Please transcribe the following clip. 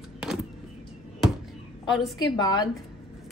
और उसके बाद।